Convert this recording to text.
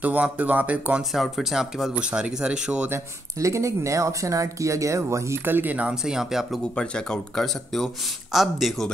तो वहाँ पे कौन से आउटफिट्स हैं आपके पास वो सारे के सारे शो होते हैं। लेकिन एक नया ऑप्शन ऐड किया गया है व्हीकल के नाम से, यहाँ पे आप लोग ऊपर चेकआउट कर सकते हो। अब देखो।